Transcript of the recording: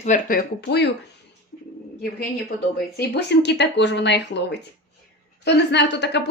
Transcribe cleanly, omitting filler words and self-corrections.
Четверту я купую. Євгенії подобається. І бусинки також, вона їх ловить. Хто не знає, хто така.